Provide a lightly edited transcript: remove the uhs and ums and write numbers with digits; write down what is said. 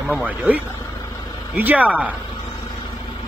Vamos a ello. ¡Y ya!